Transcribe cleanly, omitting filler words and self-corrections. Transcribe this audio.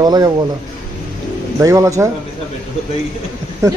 वाला या वो वाला? दही वाला अच्छा है?